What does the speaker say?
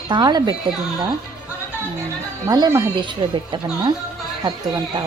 ತಾಳಬೆಟ್ಟದಿಂದ ಮಲೆ ಮಹದೇಶ್ವರ ಬೆಟ್ಟವನ್ನು ಹತ್ತುವಂಥ.